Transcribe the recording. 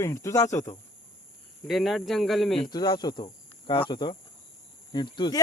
हिंडतूच असं होतो. डेनाट जंगल में. हिंडतूच असं होतो. काय असं होतं? हिंडतूच.